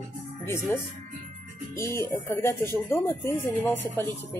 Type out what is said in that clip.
Бизнес. И когда ты жил дома, ты занимался политикой.